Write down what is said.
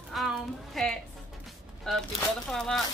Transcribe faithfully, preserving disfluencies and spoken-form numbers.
Um, packs of the butterfly locks.